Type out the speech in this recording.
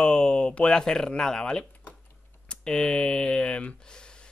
Puede hacer nada, ¿vale?